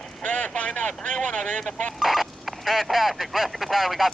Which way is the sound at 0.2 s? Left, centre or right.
Left.